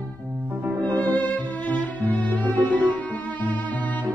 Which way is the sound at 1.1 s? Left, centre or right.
Left.